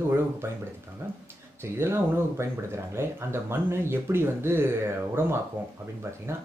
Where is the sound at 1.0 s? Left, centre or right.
Right.